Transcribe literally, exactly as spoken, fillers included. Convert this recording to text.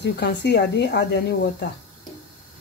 As you can see, I didn't add any water.